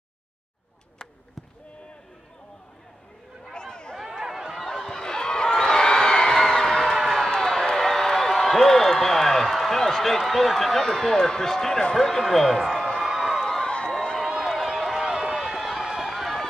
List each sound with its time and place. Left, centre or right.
3.5 s a sound: left
4.6 s a sound: centre
11.1 s speech: centre
12.7 s a sound: centre
13.0 s crowd: centre
13.4 s run: centre
14.1 s run: centre
15.0 s run: right
15.3 s run: centre
16.0 s run: centre